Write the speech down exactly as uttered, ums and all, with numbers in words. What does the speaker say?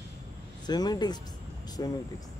Swimming tips. Swimming tips.